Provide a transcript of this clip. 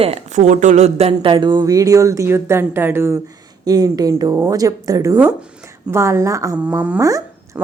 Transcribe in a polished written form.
ఫోటోలు వద్దంటాడు, వీడియోలు తీయొద్దంటాడు, ఏంటేంటో చెప్తాడు. వాళ్ళ అమ్మమ్మ.